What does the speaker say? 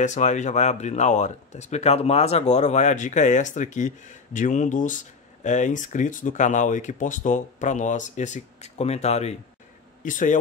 já vai abrir na hora. Tá explicado, mas agora vai a dica extra aqui de um dos inscritos do canal aí que postou para nós esse comentário aí. Isso aí é